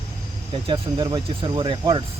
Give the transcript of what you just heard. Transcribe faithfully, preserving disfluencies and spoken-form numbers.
त्याच्या संदर्भाचे सर्व रेकॉर्ड्स.